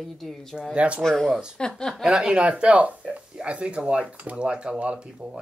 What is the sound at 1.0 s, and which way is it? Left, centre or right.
Speech, centre.